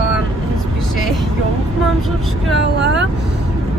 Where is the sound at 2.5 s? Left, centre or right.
Right.